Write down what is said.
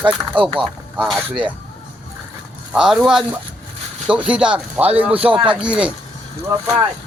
Oh, ha, tu dia. Haruan Tok Sidang paling besar pagi ni. 24.